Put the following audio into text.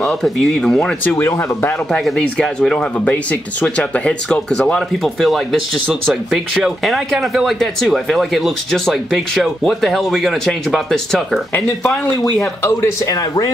Up if you even wanted to. We don't have a battle pack of these guys. We don't have a basic to switch out the head sculpt because a lot of people feel like this just looks like Big Show, and I kind of feel like that too. I feel like it looks just like Big Show. What the hell are we going to change about this Tucker? And then finally we have Otis, and I ran